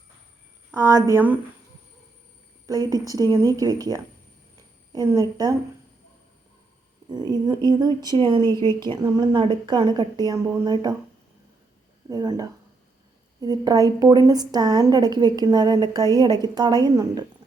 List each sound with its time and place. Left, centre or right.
0.7 s a woman's voice: centre
2.6 s a woman's voice: centre
7.1 s a woman's voice: centre
12.0 s a woman's voice: centre